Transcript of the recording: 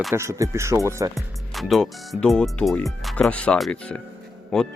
Те, що ти пішов оце до отої красавиці. От.